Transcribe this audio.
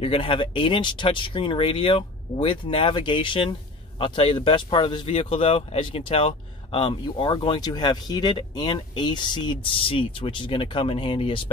You're going to have an 8-inch touchscreen radio with navigation. I'll tell you the best part of this vehicle though, as you can tell, you are going to have heated and AC'd seats, which is going to come in handy, especially.